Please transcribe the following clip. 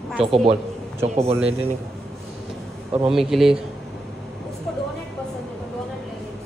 चोकोबॉल, चोकोबॉल ले लेने और मम्मी के लिए। उसको डोनट पसंद है तो डोनट ले लेंगे।